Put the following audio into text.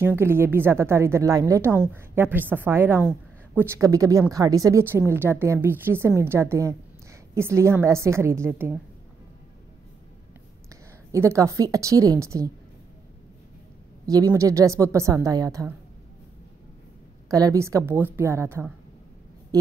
के लिए भी ज़्यादातर इधर लाइमलाइट आऊँ या फिर सफ़ायर आऊँ। कुछ कभी कभी हम खाड़ी से भी अच्छे मिल जाते हैं, बीचरी से मिल जाते हैं, इसलिए हम ऐसे ख़रीद लेते हैं। इधर काफ़ी अच्छी रेंज थी। ये भी मुझे ड्रेस बहुत पसंद आया था, कलर भी इसका बहुत प्यारा था।